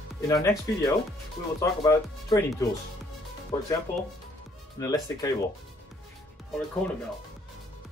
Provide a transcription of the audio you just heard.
In our next video, we will talk about training tools. For example, an elastic cable or a corner bell.